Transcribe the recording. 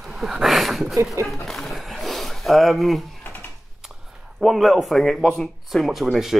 One little thing, it wasn't too much of an issue.